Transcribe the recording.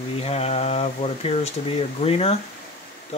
We have what appears to be a greener.